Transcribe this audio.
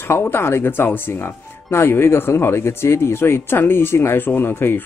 超大的一个造型啊。那有一个很好的一个接地，所以站立性来说呢，可以。